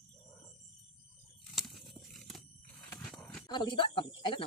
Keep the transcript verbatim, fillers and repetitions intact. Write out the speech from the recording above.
আমার হলদি সিদ্ধ কমপ্লিট। এবার।